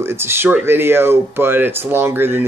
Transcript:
It's a short video, but it's longer than